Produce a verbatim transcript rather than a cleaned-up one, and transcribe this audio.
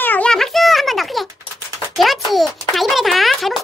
야, 박수 한 번 더 크게. 그렇지. 자, 이번에 다 잘.